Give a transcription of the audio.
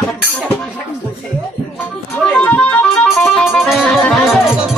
জোরে।